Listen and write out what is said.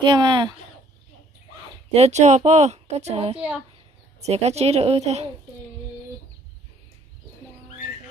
Kia mà giờ cho po có chờ chỉ có chỉ được thôi.